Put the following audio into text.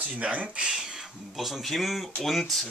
Herzlichen Dank, Bosung Kim und